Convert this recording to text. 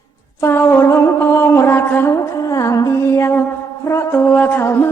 เฝ้าหลงปองรักเขาข้างเดียว เพราะตัวเขา